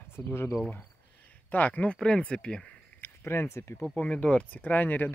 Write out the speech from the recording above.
Це дуже довго. Так, ну в принципі, по помідорці. Крайні ряди.